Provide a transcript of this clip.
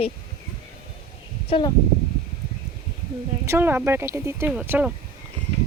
চলো চলো, আবার কেটে দিতে হবে, চলো।